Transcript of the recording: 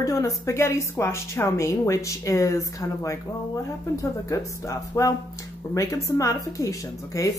We're doing a spaghetti squash chow mein, which is kind of like, well, what happened to the good stuff? Well, we're making some modifications, okay?